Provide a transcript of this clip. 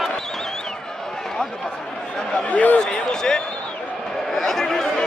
Yemose.